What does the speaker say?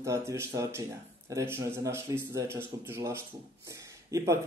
Rezultati vještačenja, rečeno je za Naš list u Zaječarskom tužilaštvu. Ipak,